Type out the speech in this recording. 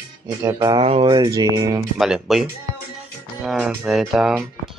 Y te pago el gym. Vale, voy. Beta.